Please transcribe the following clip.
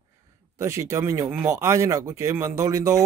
Tab sis cov me nyuam mos ab nyob nram kuv tsev mas ntau li ntau.